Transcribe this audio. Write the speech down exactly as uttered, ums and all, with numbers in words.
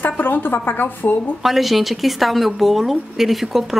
Tá pronto, vou apagar o fogo. Olha, gente, aqui está o meu bolo. Ele ficou pronto.